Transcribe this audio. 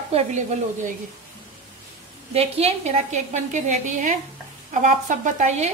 आपको अवेलेबल हो जाएगी। देखिए मेरा केक बन के रेडी है। अब आप सब बताइए।